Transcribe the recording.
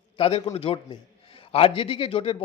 তাদের কোনো জোট নেই। আরজেডিকে জোটের।